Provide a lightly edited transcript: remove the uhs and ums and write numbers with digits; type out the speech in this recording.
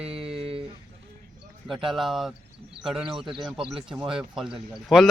गटाला कडवणे होते, ते पब्लिकच्या मुळे फॉल झाली गाडी. फॉल.